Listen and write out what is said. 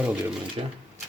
Alıyorum önce.